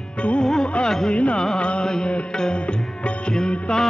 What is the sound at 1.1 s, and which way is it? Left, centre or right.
Music, left.